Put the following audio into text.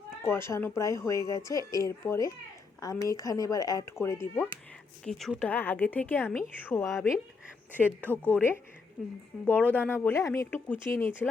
কষানো প্রায় হয়ে গেছে। এরপরে আমি এখানে এবার অ্যাড করে দিব কিছুটা আগে থেকে আমি সোয়াবিন সেদ্ধ করে বড় দানা বলে আমি একটু কুচিয়ে নিয়েছিলাম।